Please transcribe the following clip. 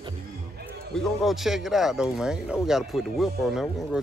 We gonna go check it out though, man. You know we gotta put the whip on there. We gonna go.